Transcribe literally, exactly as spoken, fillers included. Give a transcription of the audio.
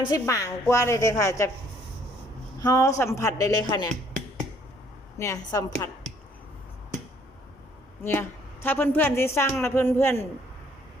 มันสิบางกว่าเลยเลยค่ะจาก เฮาสัมผัสได้เลยค่ะเนี่ย เนี่ยสัมผัส เนี่ย ถ้าเพื่อนๆที่สั่งนะเพื่อนๆ